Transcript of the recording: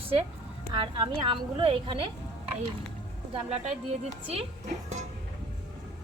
আর আমি আমগুলো এখানে এই গামলাটায় দিয়ে দিচ্ছি।